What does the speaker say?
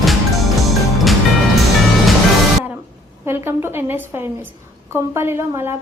నమస్కారం. Welcome to NS5 news. కొంపల్లిలో.